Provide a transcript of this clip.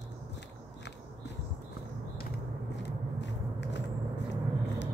(no speech)